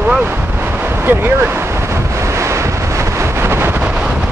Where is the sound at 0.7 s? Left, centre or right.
Right.